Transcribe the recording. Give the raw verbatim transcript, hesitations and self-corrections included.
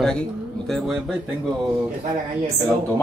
Aquí, como ustedes pueden ver, tengo el automático.